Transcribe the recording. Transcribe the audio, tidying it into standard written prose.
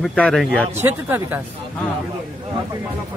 क्या रहेंगे आप? क्षेत्र का विकास।